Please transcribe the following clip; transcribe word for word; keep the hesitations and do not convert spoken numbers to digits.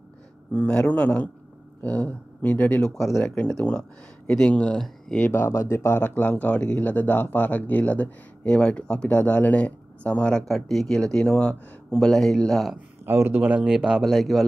මැරුණා නම් මීට වැඩිය ලොකු කරදරයක් වෙන්න තිබුණා. ඉතින් ඒ බාබා දෙපාරක් ලංකාවට ගිහිල්ලාද දහ පාරක් ගිහිල්ලාද ඒවට අපිට අදාළ නෑ. සමහරක් කට්ටිය කියලා තියෙනවා උඹලා ඇවිල්ලා අවුරුදු ගණන් ඒ බාබලා ගෙවල්.